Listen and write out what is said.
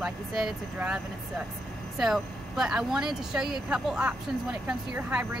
Like you said, it's a drive and it sucks. So, but I wanted to show you a couple options when it comes to your hybrids.